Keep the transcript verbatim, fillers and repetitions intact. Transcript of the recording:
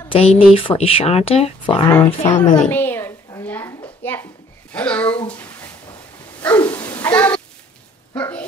Daily for each other, for our family. Man. Oh yeah? Yep. Hello. Hello.